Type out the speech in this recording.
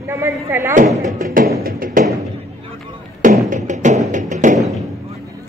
नमन सलाम करती हूँ।